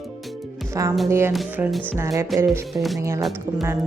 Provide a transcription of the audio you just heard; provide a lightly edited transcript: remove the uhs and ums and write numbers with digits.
Family and friends நிறைய பேர் wish பண்ணியிருந்தீங்க, எல்லாத்துக்கும் நன்றி.